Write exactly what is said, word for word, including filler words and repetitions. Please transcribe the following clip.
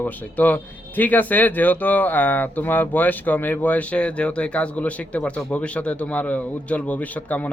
অবশ্যই। তো ঠিক আছে, যেহেতু আহ, তোমার বয়স কম, এই বয়সে যেহেতু এই কাজগুলো শিখতে পারছো, ভবিষ্যতে তোমার উজ্জ্বল ভবিষ্যৎ কামনা।